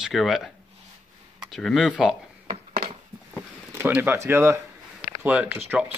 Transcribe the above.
Unscrew it to remove hop. Putting it back together, plate just drops.